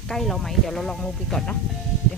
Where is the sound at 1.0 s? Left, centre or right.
Centre.